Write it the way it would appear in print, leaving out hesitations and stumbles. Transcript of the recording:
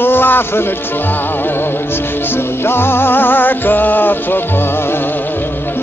Laughing at clouds so dark up above.